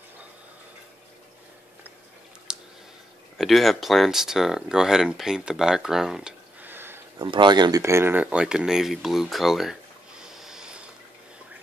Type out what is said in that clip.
I do have plans to go ahead and paint the background. I'm probably going to be painting it like a navy blue color.